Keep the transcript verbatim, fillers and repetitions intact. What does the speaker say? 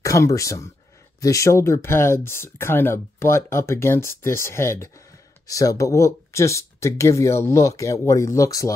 cumbersome. The shoulder pads kind of butt up against this head. So, but we'll just to give you a look at what he looks like.